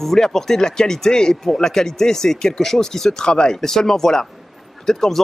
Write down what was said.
Vous voulez apporter de la qualité et pour la qualité, c'est quelque chose qui se travaille. Mais seulement voilà, peut-être qu'en faisant